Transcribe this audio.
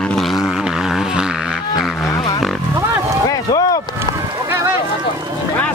Wes, hop. Oke, wes.